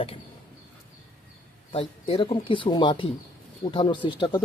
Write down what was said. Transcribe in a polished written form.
দেখেন, তাই এরকম কিছু মাটি উঠানোর চেষ্টা করবেন।